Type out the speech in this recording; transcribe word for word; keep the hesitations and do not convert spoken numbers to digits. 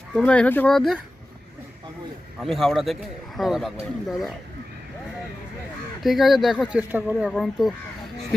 তোমরা এসেছো কোথা দিয়ে? আমি হাওড়া থেকে, দাদা বাগবাজার। দাদা, ঠিক আছে, দেখো, চেষ্টা করো। এখন তো।